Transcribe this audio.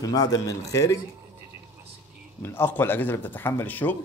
المعدن من الخارج، من أقوى الأجهزة اللي بتتحمل الشغل.